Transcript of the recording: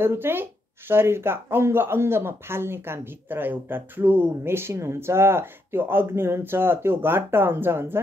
चाहिँ शरीरका अङ्ग अङ्गमा फाल्ने काम भित्र एउटा ठुलो मेसिन हुन्छ, त्यो अग्नि हुन्छ, त्यो घट हुन्छ भन्छ।